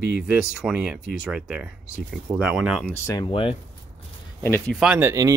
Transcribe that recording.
Be this 20 amp fuse right there. So you can pull that one out in the same way. And if you find that any